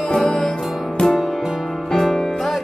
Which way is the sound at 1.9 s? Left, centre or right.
Centre.